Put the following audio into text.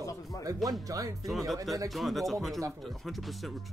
Like one giant free meal, and then like John, that's 100% return.